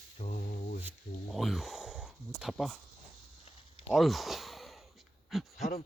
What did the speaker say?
저 위에, 저 어휴, 다 빠. 아휴. 사람.